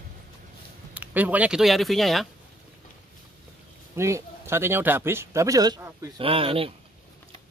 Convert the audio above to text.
Oke, pokoknya gitu ya reviewnya ya. Ini satenya udah habis. Udah habis ya, Gus? Habis. Nah, ini.